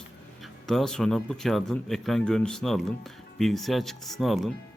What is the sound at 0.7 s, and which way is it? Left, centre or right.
Speech, centre.